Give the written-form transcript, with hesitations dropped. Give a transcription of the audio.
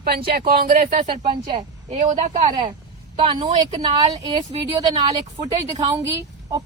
سرپنچ ہے، کانگریس دا سرپنچ ہے، ایہہ اوہدا گھر ہے۔ تہانوں اک نال اس ویڈیو دے نال اک فوٹیج دکھاؤں گی۔ اوہ۔